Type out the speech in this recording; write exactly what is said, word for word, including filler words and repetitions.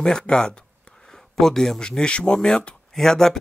Mercado. Podemos, neste momento, readaptar.